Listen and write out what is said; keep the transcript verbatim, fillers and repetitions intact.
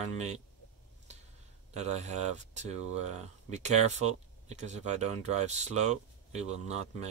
Me that I have to uh, be careful, because if I don't drive slow, we will not make.